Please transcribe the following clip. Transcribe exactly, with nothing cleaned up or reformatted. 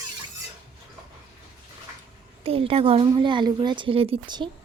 তেলটা গরম হলে আলুগুলো ছেড়ে দিচ্ছি।